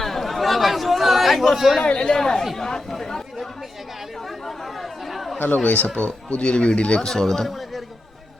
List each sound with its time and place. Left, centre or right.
0.0 s chatter: centre
1.5 s speech: centre
1.8 s speech: left
4.4 s chatter: centre
5.6 s speech: left
6.0 s speech: left
7.0 s speech: centre